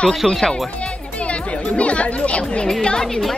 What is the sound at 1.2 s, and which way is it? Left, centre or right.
Speech, left.